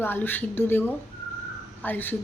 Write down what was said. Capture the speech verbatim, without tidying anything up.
আলু সিদ্ধ দেবো, আলু সিদ্ধ।